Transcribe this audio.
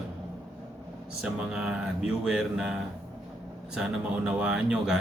Sa mga viewer na sana maunawaan nyo.